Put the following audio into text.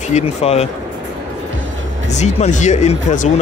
Jeden Fall sieht man hier in Persona.